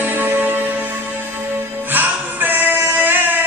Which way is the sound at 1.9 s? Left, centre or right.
Right.